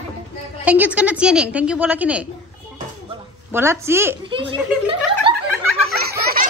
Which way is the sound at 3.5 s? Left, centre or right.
Centre.